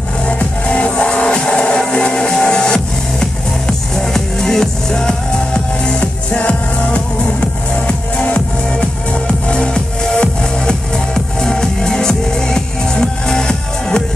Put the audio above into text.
Stuck in this toxic town. He takes my breath.